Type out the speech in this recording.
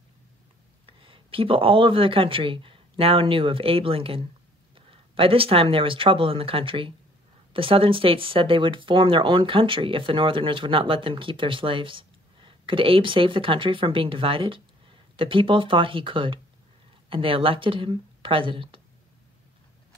People all over the country now knew of Abe Lincoln. By this time there was trouble in the country. The southern states said they would form their own country if the Northerners would not let them keep their slaves. Could Abe save the country from being divided? The people thought he could, and they elected him president.